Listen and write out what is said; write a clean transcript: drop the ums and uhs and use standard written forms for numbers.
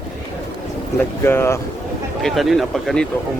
Pakita niyo na pag ganito kung.